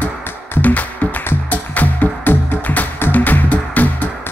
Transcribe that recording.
(no speech)